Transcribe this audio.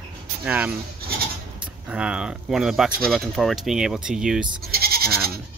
One of the bucks we're looking forward to being able to use.